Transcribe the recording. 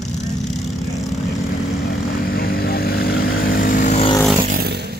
(no speech)